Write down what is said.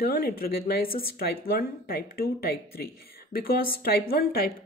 Turn it recognizes type 1, type 2, type 3. Because type 1, type